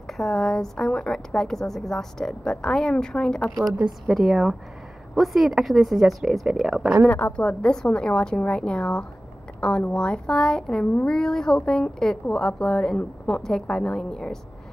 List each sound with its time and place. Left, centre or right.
0.2 s a woman's voice: centre
7.1 s a woman's voice: left
7.4 s a woman's voice: centre